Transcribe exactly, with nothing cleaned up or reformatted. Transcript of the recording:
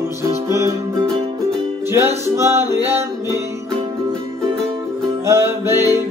Roses bloom, just Molly and me. A baby.